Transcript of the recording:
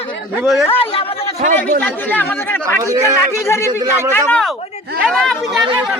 এই, আমাদের থানায় বিচার দিলে আমাদের পাঠিয়ে লাঠি ধরে বিচার কেন? কেন বিচার?